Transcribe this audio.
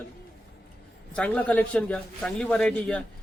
चांगलं कलेक्शन घ्या, चांगली व्हरायटी घ्या.